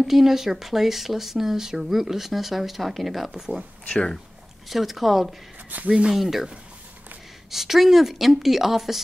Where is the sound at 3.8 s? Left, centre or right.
Left.